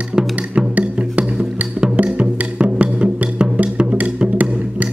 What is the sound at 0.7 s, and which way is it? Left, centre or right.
Music, right.